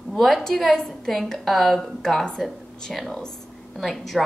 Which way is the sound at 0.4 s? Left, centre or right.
Centre.